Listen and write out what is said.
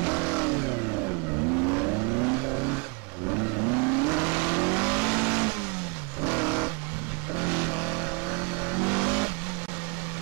(no speech)